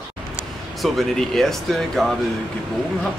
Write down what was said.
So, wenn ihr die erste Gabel gebogen habt,